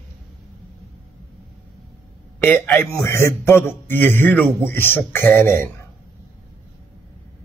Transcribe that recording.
Ee ay muxibbadu iyo hilowgu isu keeneen.